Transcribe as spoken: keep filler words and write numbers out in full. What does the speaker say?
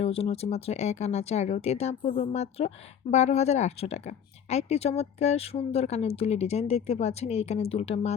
ওজন হচ্ছে মাত্র এক আনা চার রতি, দাম পড়বে মাত্র বারো হাজার আটশো টাকা। আরেকটি চমৎকার সুন্দর কানের দুলের ডিজাইন দেখতে পাচ্ছেন। এই কানের দুলটা।